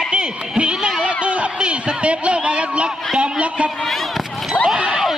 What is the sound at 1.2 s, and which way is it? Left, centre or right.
Speech, right.